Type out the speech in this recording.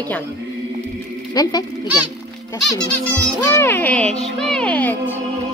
Regarde. Belle tête, regarde. T'as. Ouais, chouette.